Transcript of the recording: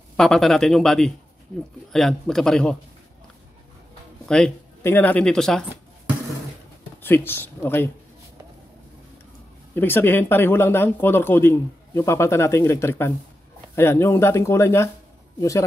Papalitan natin yung body. Ayan, magkapareho. Okay, tingnan natin dito sa switch. Okay. Ibig sabihin, pareho lang ng color coding yung papalitan natin electric fan. Ayan, yung dating kulay niya, yung sira.